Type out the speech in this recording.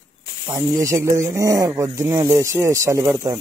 పని చేసేయలేదు కానీ పొద్దున్నే లేచి చలి పెడతాను.